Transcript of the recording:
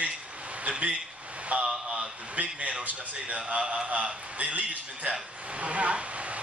The big man, or should I say the elitist mentality.